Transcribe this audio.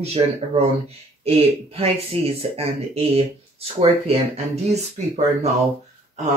Around a Pisces and a Scorpion, and these people are now